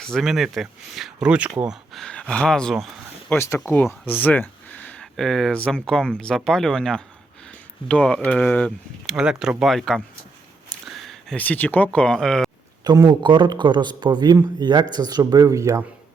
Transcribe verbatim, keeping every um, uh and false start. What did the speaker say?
Замінити ручку газу ось таку з е, замком запалювання до е, електробайка Citycoco. Е, Тому коротко розповім, як це зробив я.